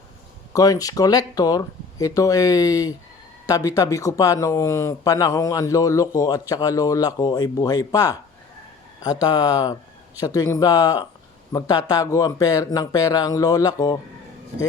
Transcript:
Coins collector. Ito ay tabi-tabi ko pa noong panahong ang lolo ko at saka lola ko ay buhay pa. At sa tuwing ba magtatago ng pera ang lola ko, eh.